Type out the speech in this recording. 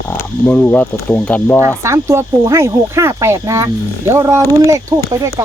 บ่รู้ว่าจะตรงกันบ่ สามตัวปู่ให้658นะ เดี๋ยวรอรุ้นเลขทูปไปด้วยกัน